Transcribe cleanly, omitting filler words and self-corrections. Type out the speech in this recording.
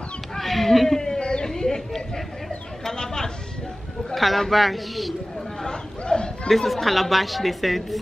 Calabash. Calabash. This is calabash, they said.